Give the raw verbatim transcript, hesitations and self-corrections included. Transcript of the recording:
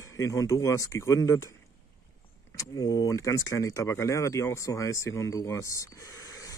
In Honduras gegründet. Und ganz kleine Tabacalera, die auch so heißt in Honduras.